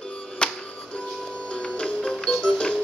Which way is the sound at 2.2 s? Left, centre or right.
Centre.